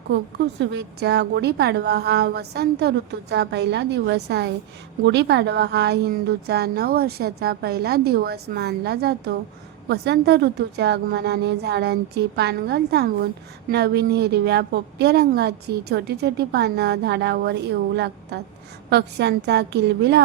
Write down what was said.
खूप खूप शुभेच्छा. गुढीपाडवा हा वसंत ऋतूचा पहिला दिवस आहे. गुढीपाडवा हा हिंदूचा नववर्षाचा पहिला दिवस मानला जातो. वसंत ऋतूच्या आगमनाने झाडांची पानगळ थांबून नवीन हिरव्या पोपटी रंगाची छोटी छोटी पानं झाडावर येऊ लागतात. पक्ष्यांचा किलबिल.